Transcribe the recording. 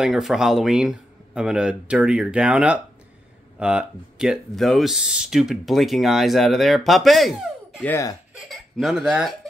Her for Halloween. I'm going to dirty your gown up. Get those stupid blinking eyes out of there. Puppy! Yeah. None of that.